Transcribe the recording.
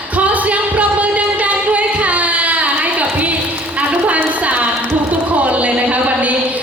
ขอเสียงปรบมือดังๆด้วยค่ะ ให้กับพี่อนุบาล3ทุกๆคนเลยนะคะวันนี้